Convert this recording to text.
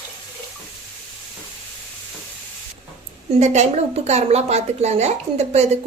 இந்த டைமில் உப்பு காரமெல்லாம் பார்த்துக்கலாங்க. இந்த இப்போ இது.